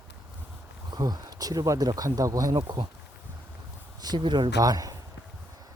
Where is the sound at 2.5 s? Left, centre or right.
Right.